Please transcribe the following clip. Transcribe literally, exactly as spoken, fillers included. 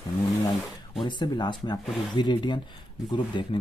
अमोनियाई। और इससे भी लास्ट में आपको जो विरेडियन ग्रुप देखने।